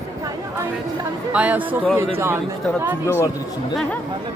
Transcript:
Ayasofya Camii. İki tane türbe vardır içinde.